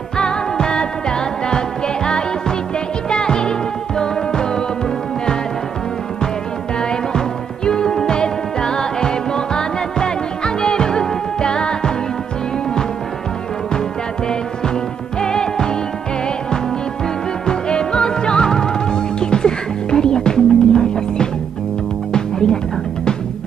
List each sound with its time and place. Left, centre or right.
0.2 s music: left
3.1 s music: left
6.8 s music: left
15.1 s music: left
17.5 s music: left